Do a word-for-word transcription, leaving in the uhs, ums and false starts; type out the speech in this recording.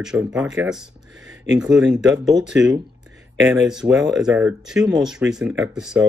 Children podcasts, including Dud Bull two, and as well as our two most recent episodes.